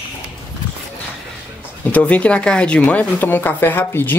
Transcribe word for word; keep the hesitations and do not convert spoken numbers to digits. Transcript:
Então eu vim aqui na casa de mãe pra tomar um café rapidinho.